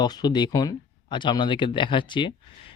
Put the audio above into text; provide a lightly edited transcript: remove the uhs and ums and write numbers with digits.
অবশ্য দেখুন, আজ আপনাদেরকে দেখাচ্ছি।